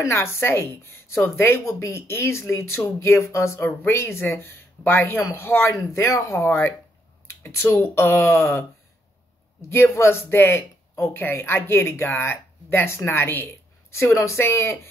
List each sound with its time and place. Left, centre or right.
0.0 s a woman's voice: left
9.7 s speech: left